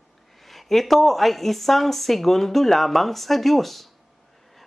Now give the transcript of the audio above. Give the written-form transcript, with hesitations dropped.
Ito ay isang segundo lamang sa Diyos.